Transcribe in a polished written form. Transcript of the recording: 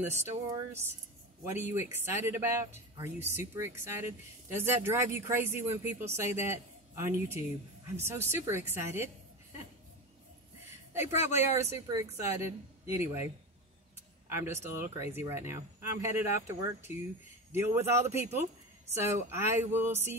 The stores. What are you excited about? Are you super excited? Does that drive you crazy when people say that on YouTube? I'm so super excited. They probably are super excited. Anyway, I'm just a little crazy right now. I'm headed off to work to deal with all the people. So I will see